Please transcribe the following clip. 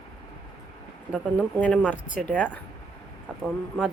ഇതൊക്കെ ഒന്നും ഇങ്ങനെ മറിച്ചിടുക. അപ്പം.